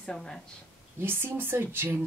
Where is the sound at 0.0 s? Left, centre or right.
Centre.